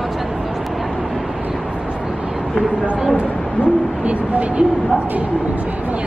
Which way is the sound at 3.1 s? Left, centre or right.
Right.